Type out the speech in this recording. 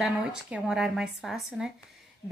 Da noite, que é um horário mais fácil, né?